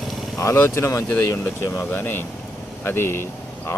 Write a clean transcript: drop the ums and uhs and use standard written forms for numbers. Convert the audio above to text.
ఆలోచన మంచిదై ఉండొచ్చేమో కానీ అది.